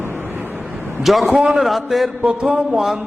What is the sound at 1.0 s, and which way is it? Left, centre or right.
A man's voice, centre.